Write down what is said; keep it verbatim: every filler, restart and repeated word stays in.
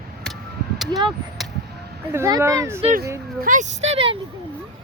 Yok. Zaten Kırılan bir şey dur. değil bu. Kaçta ben bir deneyeyim.